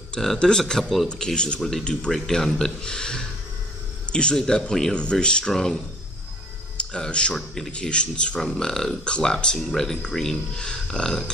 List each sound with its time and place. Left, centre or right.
0.1 s speech: centre
6.8 s speech: centre
7.3 s a man's voice: centre
7.7 s speech: centre